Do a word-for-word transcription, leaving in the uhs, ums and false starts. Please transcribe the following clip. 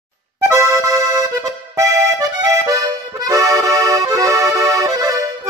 (no speech)